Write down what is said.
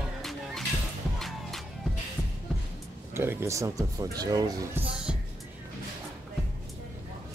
Gotta get something for Josie's.